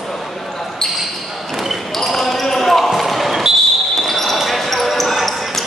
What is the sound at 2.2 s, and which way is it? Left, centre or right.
Basketball bounce, centre.